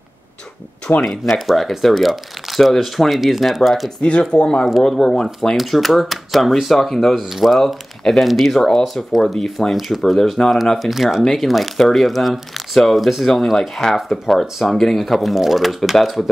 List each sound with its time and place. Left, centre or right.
1.0 s speech: centre
4.0 s speech: left
4.8 s speech: centre
5.6 s speech: centre
7.2 s speech: centre